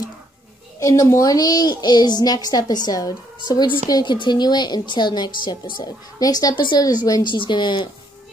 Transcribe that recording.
In the morning is next episode. So we're just going to continue it until next episode. Next episode is when she's going to.